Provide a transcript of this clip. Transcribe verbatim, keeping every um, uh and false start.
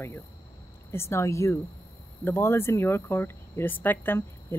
You. It's now you. The ball is in your court. You respect them. You